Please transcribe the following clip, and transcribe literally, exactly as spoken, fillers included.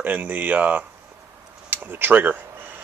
And the, uh, the trigger.